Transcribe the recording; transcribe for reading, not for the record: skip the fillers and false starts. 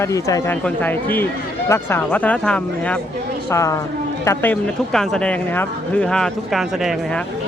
ดีใจแทนคนไทยที่รักษาวัฒนธรรมนะครับ จัดเต็มในทุกการแสดงนะครับฮือฮาทุกการแสดงนะฮะ